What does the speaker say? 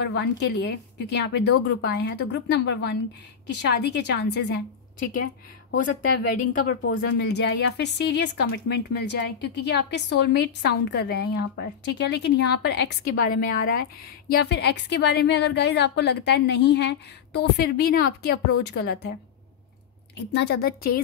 1 के लिए, क्योंकि यहाँ पे दो ग्रुप आए हैं, तो ग्रुप नंबर 1 की शादी के चांसेस हैं, ठीक है। हो सकता है वेडिंग का प्रपोजल मिल जाए या फिर सीरियस कमिटमेंट मिल जाए, क्योंकि ये आपके सोलमेट साउंड कर रहे हैं यहाँ पर, ठीक है। लेकिन यहाँ पर एक्स के बारे में आ रहा है, या फिर एक्स के बारे में अगर गाइज आपको लगता है नहीं है तो फिर भी ना आपकी अप्रोच गलत है, इतना ज़्यादा चेज।